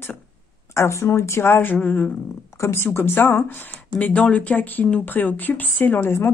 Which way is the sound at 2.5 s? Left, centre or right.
Left.